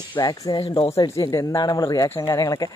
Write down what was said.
Vaccination dose അടിച്ച് കഴിഞ്ഞിട്ട് എന്താണ് നമ്മുടെ റിയാക്ഷൻ കാര്യങ്ങളൊക്കെ.